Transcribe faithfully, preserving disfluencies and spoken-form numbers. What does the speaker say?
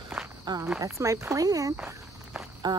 Um, that's my plan.